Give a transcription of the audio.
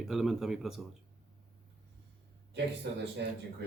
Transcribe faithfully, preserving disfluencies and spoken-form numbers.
Elementami pracować. Dzięki serdecznie, dziękuję.